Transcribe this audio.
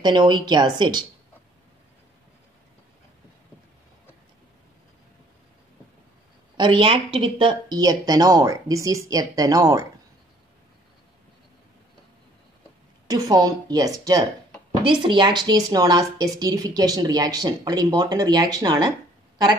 Ethanoic acid react with ethanol. This is ethanol to form ester. This reaction is known as esterification reaction. വളരെ important reaction ആണ്.